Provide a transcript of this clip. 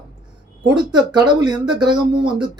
கொடுத்த கடவுள் எந்த கிரகமும் வந்து.